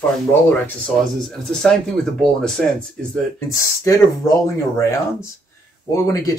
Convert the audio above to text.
Foam roller exercises, and it's the same thing with the ball in a sense, is that instead of rolling around, what we want to get